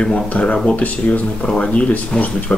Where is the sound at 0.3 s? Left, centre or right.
Left.